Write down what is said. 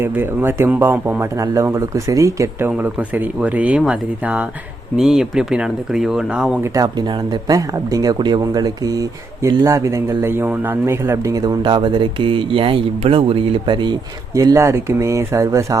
தெம்பாகவும் போக மாட்டேன். நல்லவங்களுக்கும் சரி கெட்டவங்களுக்கும் சரி ஒரே மாதிரி தான். நீ எப்படி எப்படி நடந்துக்கிறியோ நான் உங்ககிட்ட அப்படி நடந்துப்பேன் அப்படிங்கக்கூடிய உங்களுக்கு எல்லா விதங்கள்லையும் நன்மைகள் அப்படிங்கிறது உண்டாவதற்கு ஏன் இவ்வளோ ஒரு இழுபறி? எல்லாருக்குமே சர்வ.